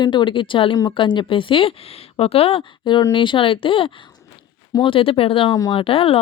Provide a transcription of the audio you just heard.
ఉడికించాలి ముక్క అని చెప్పేసి ఒక 2 నిమిషాలు అయితే మూత అయితే పెడదాం అన్నమాట.